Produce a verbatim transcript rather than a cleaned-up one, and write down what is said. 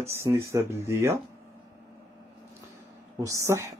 السنيسله بلديه والصح.